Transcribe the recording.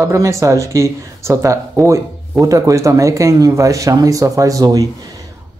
Abre a mensagem que só tá oi. Outra coisa também é quem vai chama e só faz oi.